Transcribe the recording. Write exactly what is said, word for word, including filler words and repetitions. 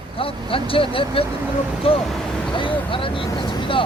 각 단체 대표님들로부터 자유 발언이 있겠습니다.